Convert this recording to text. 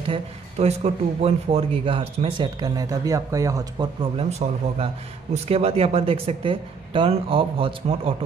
है, तो इसको 2.4 गीगाहर्ट्ज़ में सेट करना है, तभी आपका यह hotspot problem solve होगा। उसके बाद यहाँ पर देख सकते हैं turn off hotspot auto.